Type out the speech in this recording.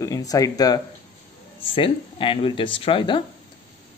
Inside the cell and will destroy the